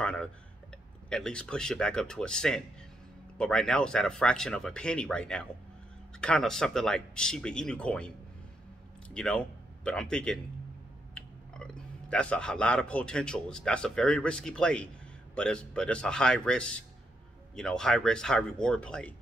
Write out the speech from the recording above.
Trying to at least push it back up to a cent. But right now it's at a fraction of a penny right now. Kind of something like Shiba Inu coin, you know? But I'm thinking that's a lot of potential. That's a very risky play, but it's a high risk, you know, high risk, high reward play.